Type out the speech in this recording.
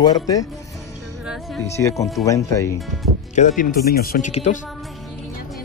Suerte. Muchas gracias. Y sigue con tu venta. ¿Y qué edad tienen tus niños? ¿Son chiquitos? Mi niña tiene